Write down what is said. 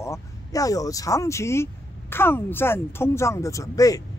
要有长期抗战通胀的准备。